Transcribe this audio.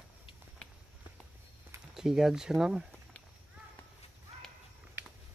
কি গাছ যেন?